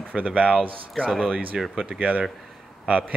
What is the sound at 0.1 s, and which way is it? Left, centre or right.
Speech, right.